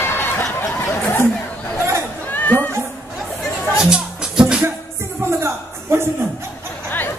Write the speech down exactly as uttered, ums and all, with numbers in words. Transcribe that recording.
Go ahead. From the gut. Sing it from the gut. What's it now?